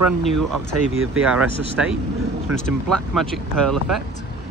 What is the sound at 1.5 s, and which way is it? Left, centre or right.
Speech, centre.